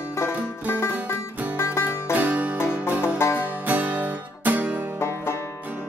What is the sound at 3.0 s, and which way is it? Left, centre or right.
Music, left.